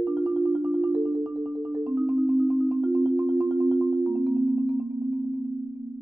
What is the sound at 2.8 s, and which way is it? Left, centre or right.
Marimba, right.